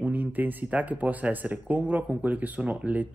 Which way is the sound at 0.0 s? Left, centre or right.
Right.